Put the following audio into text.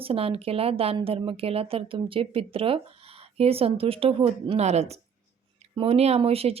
स्नान केला, दानधर्म केला तर तुमचे पित्र हे संतुष्ट होणारच. मौनी अमावस्येची.